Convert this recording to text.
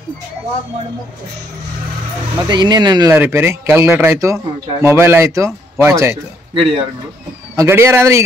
ಮತ್ತೆ ಇನ್ನೇನೇನೆಲ್ಲ repair? Calculator ಆಯಿತು, mobile ಆಯಿತು, ವಾಚ್ ಆಯಿತು, ಗಡಿಯಾರಗಳು. ಗಡಿಯಾರ ಅಂದರೆ ಈಗ.